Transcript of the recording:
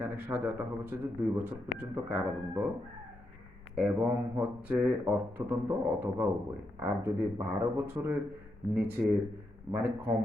এখানে সাজাটা হচ্ছে যে 2 বছর পর্যন্ত কারাদণ্ড এবং হচ্ছে অর্থদণ্ড অথবা উভয়। আর যদি 12 বছরের নিচের মানে কম।